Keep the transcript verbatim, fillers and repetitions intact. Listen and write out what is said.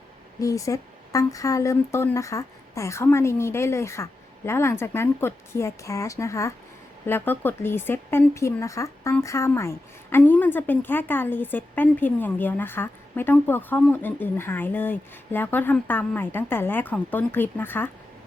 Reset ตั้งค่าเริ่มต้นนะคะ แตะเข้ามาในนี้ได้เลยค่ะ แล้วหลังจากนั้นกด Clear Cache นะคะ แล้วก็กด Reset แป้นพิมพ์นะคะ ตั้งค่าใหม่ อันนี้มันจะเป็นแค่การ Reset แป้นพิมพ์อย่างเดียวนะคะ ไม่ต้องกลัวข้อมูลอื่นๆหายเลย แล้วก็ทำตามใหม่ตั้งแต่แรกของต้นคลิปนะคะ